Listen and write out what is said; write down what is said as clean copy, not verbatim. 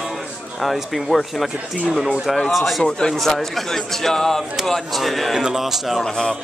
He's been working like a demon all day to sort things out. Good job. Go on, Jim. In the last hour and a half.